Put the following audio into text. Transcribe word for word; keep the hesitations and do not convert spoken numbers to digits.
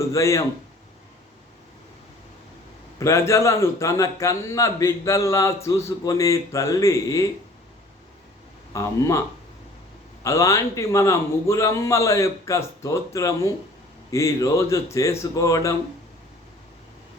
హృదయం. ప్రజలను తన కన్న బిడ్డల్లా చూసుకునే తల్లి అమ్మ. అలాంటి మన ముగురమ్మల యొక్క స్తోత్రము ఈరోజు చేసుకోవడం.